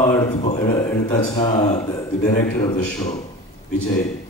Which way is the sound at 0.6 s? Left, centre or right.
Centre.